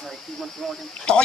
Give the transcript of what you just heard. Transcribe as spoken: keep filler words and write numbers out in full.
ហើយទីមិនស្ងោចឹង។